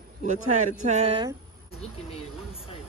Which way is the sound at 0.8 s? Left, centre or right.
Centre.